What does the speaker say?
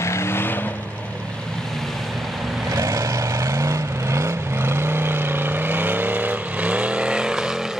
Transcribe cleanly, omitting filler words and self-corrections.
(no speech)